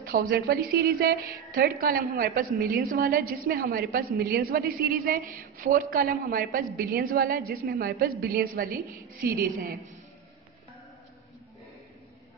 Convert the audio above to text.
Thousand वाली series है। Third column हमारे पास मिलियंस वाला, जिसमें हमारे पास मिलियंस वाली सीरीज़ है। फोर्थ कॉलम हमारे पास बिलियंस वाला, जिसमें हमारे पास बिलियंस वाली सीरीज़ है।